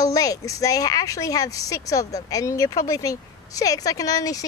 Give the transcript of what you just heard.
Legs, they actually have 6 of them, and you probably think, 6? I can only see